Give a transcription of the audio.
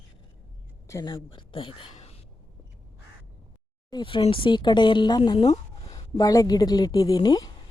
ಚೆನ್ನಾಗಿ ಬರ್ತಾಯಿದೆ. ಫ್ರೆಂಡ್ಸ್, ಈ ಕಡೆ ಎಲ್ಲ ನಾನು ಬಾಳೆ ಗಿಡಗಳಿಟ್ಟಿದ್ದೀನಿ.